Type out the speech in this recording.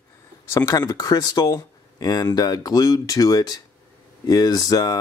Some kind of a crystal, and glued to it is